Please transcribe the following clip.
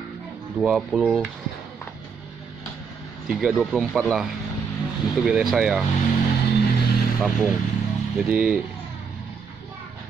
23, 24 lah untuk wilayah saya Lampung. Jadi.